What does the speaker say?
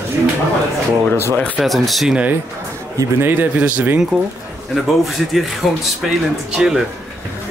Wow, dat is wel echt vet om te zien, hé. Hier beneden heb je dus de winkel. En daarboven zit hier gewoon te spelen en te chillen.